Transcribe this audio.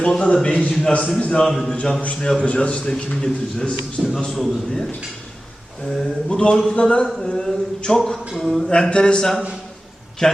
Telefonda da beyin jimnastiğimiz devam ediyor. Cankuş ne yapacağız, işte kimi getireceğiz, işte nasıl olur diye. Bu doğrultuda da çok enteresan.